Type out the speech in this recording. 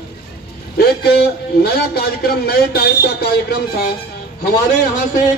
एक नया कार्यक्रम, नए टाइप का कार्यक्रम था। हमारे यहाँ से।